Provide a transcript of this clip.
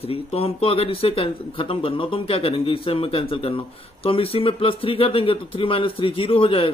3। तो हमको अगर इसे खत्म करना हो तो हम क्या करेंगे, इसे हमें कैंसिल करना हो तो हम इसी में +3 कर देंगे तो 3 - 3 0 हो जाएगा।